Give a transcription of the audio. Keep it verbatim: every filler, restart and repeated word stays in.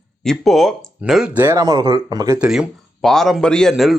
இப்போது நெல் ஜெயராமன் அவர்கள் நமக்கே தெரியும், பாரம்பரிய நெல்.